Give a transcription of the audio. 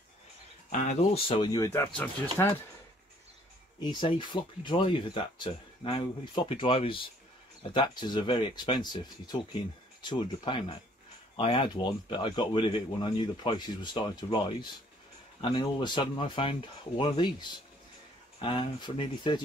And also a new adapter I've just had is a floppy drive adapter. Now, floppy drive adapters are very expensive. You're talking £200 now. I had one, but I got rid of it when I knew the prices were starting to rise. And then all of a sudden I found one of these for nearly 30